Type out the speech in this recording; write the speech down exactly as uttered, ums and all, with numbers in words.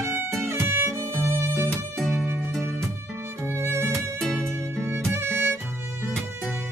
(no speech)